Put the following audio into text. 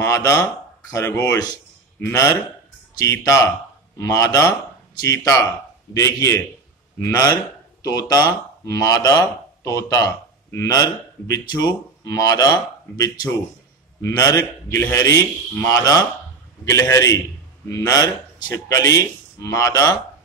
मादा खरगोश, नर चीता, मादा चीता। देखिए, नर तोता, मादा तोता, नर बिच्छू, मादा बिच्छू, नर गिलहरी, मादा गिलहरी, नर छिपकली, मादा।